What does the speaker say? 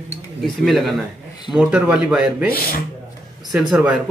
इसमें लगाना है, मोटर वाली वायर में सेंसर वायर को।